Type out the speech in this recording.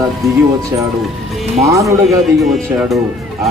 దిగి వచ్చాడు, మానుడుగా దిగి వచ్చాడు.